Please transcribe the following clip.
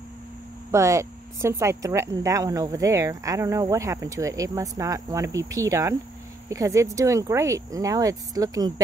But since I threatened that one over there, I don't know what happened to it. It must not want to be peed on because it's doing great. Now it's looking